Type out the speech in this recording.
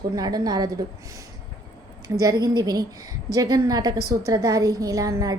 నారదుడు. జరిగింది విని జగన్నాటక సూత్రధారి ఇలా అన్నాడు.